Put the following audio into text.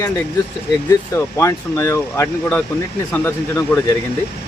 And exit points ఉన్నాయో వాటిని కూడా కొన్నింటిని సందర్శించడం కూడా జరిగింది.